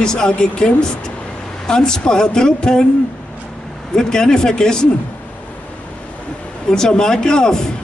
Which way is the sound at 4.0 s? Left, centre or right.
Centre.